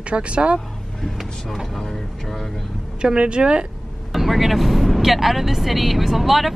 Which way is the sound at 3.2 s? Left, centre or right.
Right.